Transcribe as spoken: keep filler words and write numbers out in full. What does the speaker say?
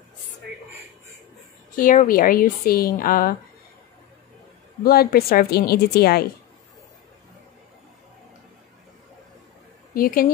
Here we are using uh, blood preserved in E D T A. You can